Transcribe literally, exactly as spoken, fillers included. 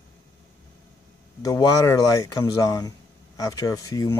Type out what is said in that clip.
The water light comes on after a few